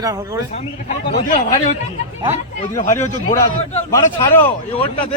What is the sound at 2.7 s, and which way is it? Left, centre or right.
Speech, left.